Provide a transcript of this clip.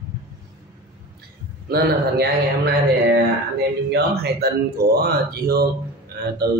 Nên là thành ra ngày hôm nay thì anh em trong nhóm hay tin của chị Hương từ.